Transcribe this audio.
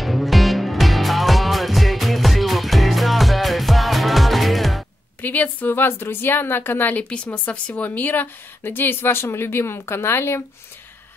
Приветствую вас, друзья, на канале Письма со всего мира. Надеюсь, в вашем любимом канале.